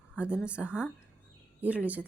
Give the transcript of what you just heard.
ಅದನ್ನು ಸಹ ಈರುಳ್ಳಿ ಜೊತೆ.